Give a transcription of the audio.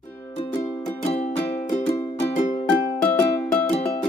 (no speech)